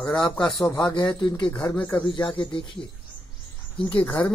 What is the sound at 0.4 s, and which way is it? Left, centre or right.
Speech, centre.